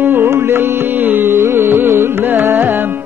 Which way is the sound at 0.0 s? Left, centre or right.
Right.